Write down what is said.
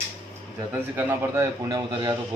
जतन से करना पड़ता है, कुंडिया उतर गया तो।